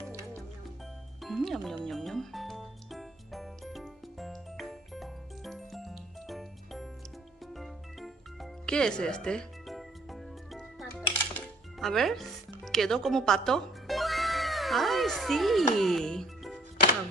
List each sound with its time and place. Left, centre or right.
1.2 s music: centre
12.6 s speech: centre